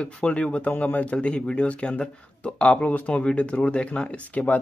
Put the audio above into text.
Full review बताऊंगा मैं जल्दी ही वीडियोस के अंदर, तो आप लोग दोस्तों वो वीडियो ज़रूर देखना। इसके बाद।